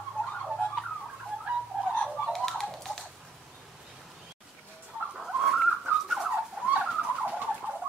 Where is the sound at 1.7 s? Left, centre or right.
Centre.